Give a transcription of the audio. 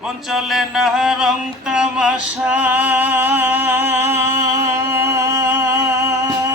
মন চলে না রং তামাশা।